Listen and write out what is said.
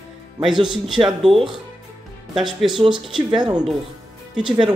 Mas eu senti a dor das pessoas que tiveram dor, que tiveram.